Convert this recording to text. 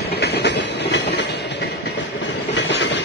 (no speech)